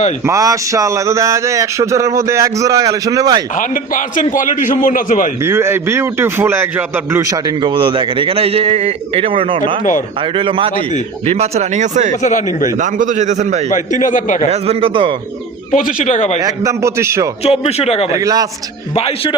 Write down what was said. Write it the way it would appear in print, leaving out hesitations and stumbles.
মাশাআল্লাহ, তো দেখা যায় 100 জোড়ার মধ্যে এক জোড়া কালেকশন রে ভাই। 100% কোয়ালিটি সম্পন্ন আছে ভাই। বিউটিফুল এক জোড়া আপনার ব্লু শার্টিন কবুতর দেখেন। এখানে এই যে এটা মনে হয় নর না? এটা নর। আর এটা হলো মাদি। মাদি। ডিম বাচ্চা রানিং আছে? বাচ্চা রানিং ভাই। দাম কত চাইতেছেন ভাই? ভাই, 3000 টাকা। বেচবেন কত? 2500 টাকা ভাই। একদম 2500। 2400 টাকা ভাই। লাস্ট। 2200।